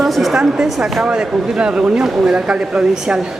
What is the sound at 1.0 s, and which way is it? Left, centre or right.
A man's voice, centre.